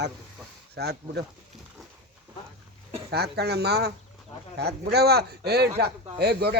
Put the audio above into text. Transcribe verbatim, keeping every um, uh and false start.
ಸಾಕು ಸಾಕು ಬಿಡು, ಸಾಕಣಮ್ಮ, ಸಾಕು ಬಿಡವ. ಏ ಸಾ ಏ ಗೋಡ.